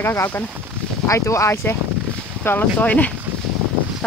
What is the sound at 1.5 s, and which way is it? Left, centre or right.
Speech, left.